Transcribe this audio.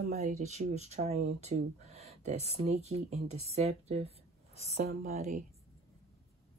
Somebody that you was trying to, that's sneaky and deceptive. Somebody.